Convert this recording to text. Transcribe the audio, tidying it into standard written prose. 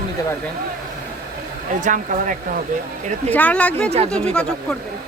নিতে পারবেন। এই জাম কালার একটা হবে, এটা থেকে যার লাগবে দ্রুত তিন চারজন নিতে পারবেন। যোগাযোগ করবেন।